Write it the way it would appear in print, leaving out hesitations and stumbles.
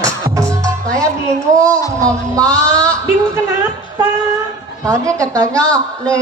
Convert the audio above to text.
Saya bingung, Mama. Bingung kenapa? Tadi katanya.